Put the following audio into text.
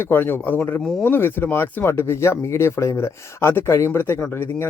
കുഴഞ്ഞു പോകും. അതുകൊണ്ടൊരു 3 വിസിൽ മാക്സിമം അടുപ്പിക്കുക മീഡിയം ഫ്ലെയിമിൽ. അത് കഴിയുമ്പോഴത്തേക്കുണ്ടല്ലോ ഇതിങ്ങനെ.